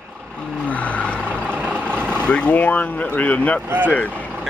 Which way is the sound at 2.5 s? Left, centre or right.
Left.